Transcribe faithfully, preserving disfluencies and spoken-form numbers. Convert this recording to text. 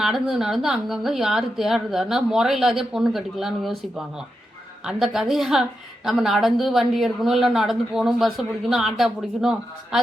நடந்து நடந்து அங்கங்கே யார் தேடுறது? அதனால் முறை இல்லாதே பொண்ணு கட்டிக்கலான்னு யோசிப்பாங்களாம். அந்த கதையாக நம்ம நடந்து வண்டி எடுக்கணும், இல்லை நடந்து போகணும், பஸ்ஸு பிடிக்கணும், ஆட்டோ பிடிக்கணும்.